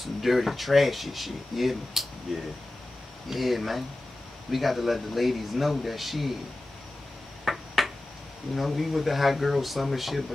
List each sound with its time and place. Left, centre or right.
0.0 s speech: centre
7.4 s a sound: centre
8.5 s speech: centre